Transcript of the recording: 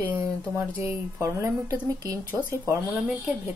তোমার যেই ফর্মুলা মিল্কটা তুমি কিনছো সেই ফর্মুলা মিল্কের